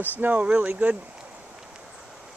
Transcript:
Snow really good.